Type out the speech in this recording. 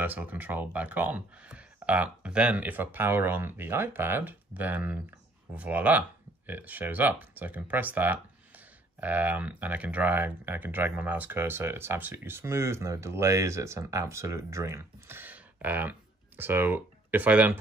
Control back on. Then if I power on the iPad, then voila, it shows up. So I can press that, and I can drag my mouse cursor. It's absolutely smooth, no delays. It's an absolute dream. So if I then